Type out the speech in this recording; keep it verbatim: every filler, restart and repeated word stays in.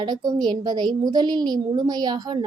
நடக்கும் என்பதை முதலில் நீ முழுமையாக.